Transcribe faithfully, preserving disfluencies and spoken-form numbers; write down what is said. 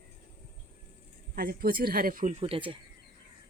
আজ প্রচুর হারে ফুল ফুটেছে।